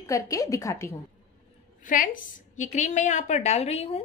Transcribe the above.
करके दिखाती हूँ। फ्रेंड्स, ये क्रीम मैं यहाँ पर डाल रही हूँ।